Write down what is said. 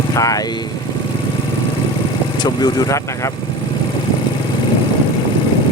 ถ่าย ชมวิวทิวทัศน์นะครับ